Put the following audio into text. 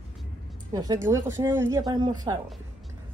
No sé qué voy a cocinar hoy día para almorzar, weón.